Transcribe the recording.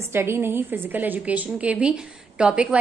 Study नहीं, physical education के भी टॉपिक।